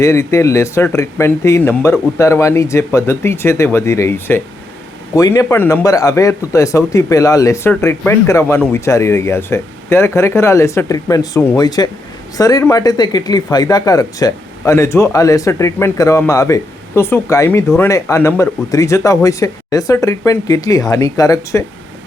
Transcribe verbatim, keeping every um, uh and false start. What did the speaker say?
જે રીતે laser ટ્રીટમેન્ટથી number ઉતારવાની જે પદ્ધતિ છે તે વધી રહી છે. કોઈને પણ નંબર આવે તો તે સૌથી પહેલાં લેસર ટ્રીટમેન્ટ કરાવવાનું વિચારી રહ્યા છે, ત્યારે ખરેખર આ લેસર ટ્રીટમેન્ટ શું હોય છે, શરીર માટે તે કેટલી ફાયદાકારક છે અને જો આ લેસર ટ્રીટમેન્ટ કરવામાં આવે તો શું કાયમી ધોરણે આ નંબર ઉતરી જતા હોય છે? લેસર ટ્રીટમેન્ટ કેટલી હાનિકારક છે?